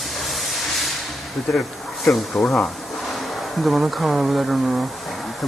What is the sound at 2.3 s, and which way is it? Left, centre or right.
Speech, left.